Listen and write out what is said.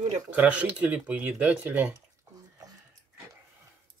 Крошители, поедатели.